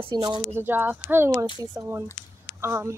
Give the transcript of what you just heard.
See no one lose a job. I didn't want to see someone